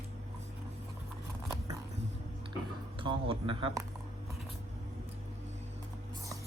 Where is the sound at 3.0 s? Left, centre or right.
Right.